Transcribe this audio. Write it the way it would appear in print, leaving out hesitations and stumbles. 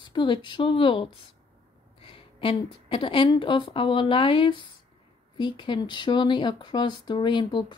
Spiritual worlds. And at the end of our lives, we can journey across the rainbow.